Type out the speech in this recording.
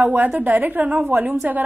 हुआ है। तो direct run off volume से अगर